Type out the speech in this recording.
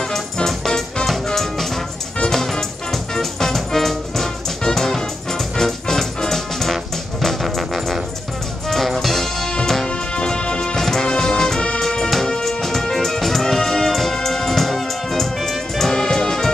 (no speech)